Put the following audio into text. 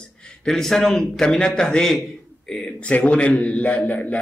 Realizaron caminatas de, según la